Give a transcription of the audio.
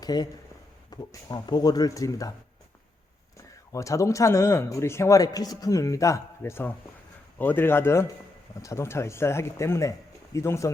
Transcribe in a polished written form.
이렇게 보고를 드립니다. 자동차는 우리 생활의 필수품입니다. 그래서 어딜 가든 자동차가 있어야 하기 때문에 이동성.